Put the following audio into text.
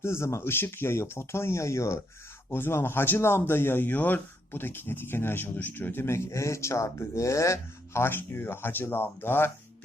Zaman ışık yayıyor, foton yayıyor. O zaman hacı lambda yayıyor. Bu da kinetik enerji oluşturuyor. Demek E çarpı V H nü hacı lambda.